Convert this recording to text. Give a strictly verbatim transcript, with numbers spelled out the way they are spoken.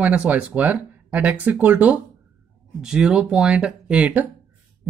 Minus y square at x equal to zero point eight.